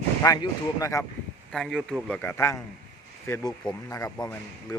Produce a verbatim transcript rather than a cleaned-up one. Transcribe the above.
ทาง YouTube นะครับ ทาง YouTube แล้วก็ทาง Facebook ผมนะครับว่ามันหรือ